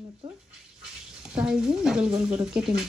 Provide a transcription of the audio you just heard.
মতো সাইজে গোল গোল করে কেটে নিচ্ছি।